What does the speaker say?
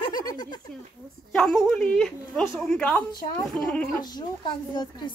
Ja, Muli, wirst du umgarnt. Сейчас я покажу, как сделать.